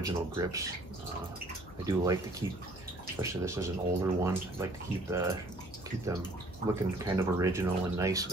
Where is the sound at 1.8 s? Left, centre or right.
Centre.